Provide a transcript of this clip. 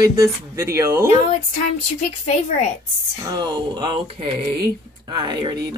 This video. Now it's time to pick favorites. Oh, okay. I already